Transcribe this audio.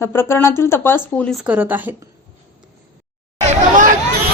या प्रकरणातील तपास पोलीस करत आहेत.